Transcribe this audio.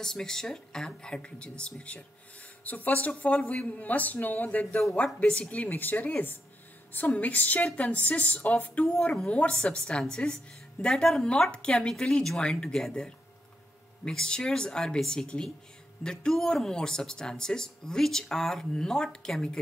Mixture and heterogeneous mixture. So first of all, we must know that the what basically mixture is. So mixture consists of two or more substances that are not chemically joined together. Mixtures are basically the two or more substances which are not chemically